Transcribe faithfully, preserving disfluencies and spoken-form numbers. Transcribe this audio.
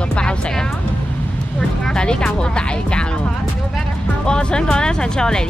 個包食啊！但係呢間好大間喎。我想講咧，上次我嚟。